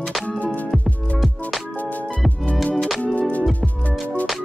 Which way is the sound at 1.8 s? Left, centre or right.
Left.